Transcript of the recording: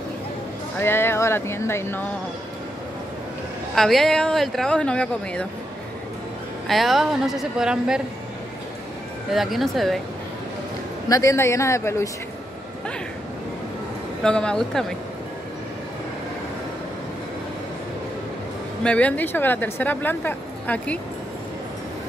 Había llegado a la tienda y no... Había llegado del trabajo y no había comido. Allá abajo no sé si podrán ver. Desde aquí no se ve. Una tienda llena de peluches. Lo que me gusta a mí. Me habían dicho que la tercera planta aquí.